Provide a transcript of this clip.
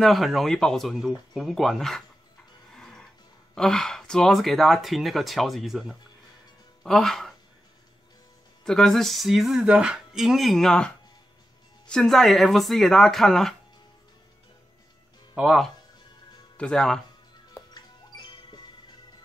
的很容易爆准度，我不管了。啊，主要是给大家听那个敲击声啊！啊，这个是昔日的阴影啊！现在也 FC 给大家看了，好不好？就这样了。